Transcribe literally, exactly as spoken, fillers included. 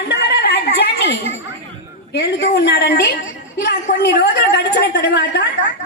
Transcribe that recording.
నందవర రాజ్యాన్ని ఏలుతూ ఉన్నాడండి. ఇలా కొన్ని రోజులు గడిచిన తర్వాత.